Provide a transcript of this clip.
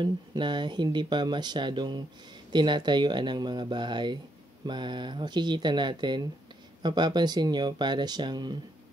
Na hindi pa masyadong tinatayuan ng mga bahay. Makikita natin, mapapansin nyo, para siyang